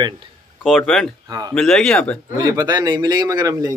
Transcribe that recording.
Coat pant हाँ मिल जाएगी यहाँ पे? मुझे पता है नहीं मिलेगी, मगर हम लेंगे।